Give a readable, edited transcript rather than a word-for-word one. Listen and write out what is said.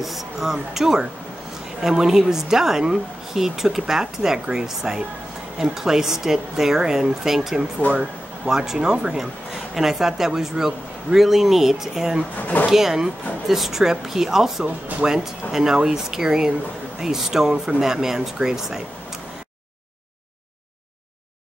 Tour. And when he was done, he took it back to that gravesite and placed it there and thanked him for watching over him. And I thought that was really neat. And again, this trip, he also went, and now he's carrying a stone from that man's gravesite.